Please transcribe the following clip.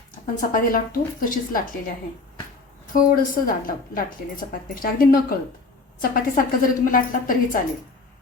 आपण चपाती लाटतो तशीच लाटलेली आहे. थोडंसं जाड लाटलेले चपातीपेक्षा, अगदी नकळत. चपातीसारखं जरी तुम्ही लाटलात तरीही चालेल.